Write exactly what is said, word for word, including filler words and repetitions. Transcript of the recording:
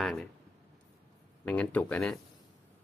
ากนะ ไม่งั้นจุกอะเนี่ย